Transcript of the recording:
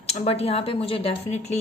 But यहाँ पे मुझे डेफिनेटली।